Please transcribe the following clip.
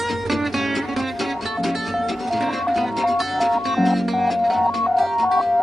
(no speech)